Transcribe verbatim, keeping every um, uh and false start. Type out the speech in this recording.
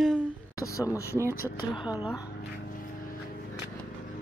To som už niečo trhala.